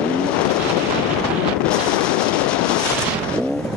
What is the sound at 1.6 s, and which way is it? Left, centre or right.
Wind noise, centre.